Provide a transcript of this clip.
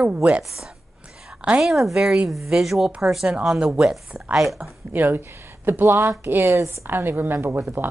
Width. I am a very visual person on the width. The block is, I don't even remember what the block